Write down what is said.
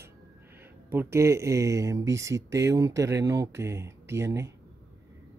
Porque visité un terreno que tiene.